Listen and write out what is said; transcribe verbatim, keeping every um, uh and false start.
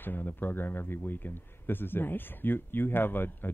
On the program every week, and this is it. Nice. You you have a, a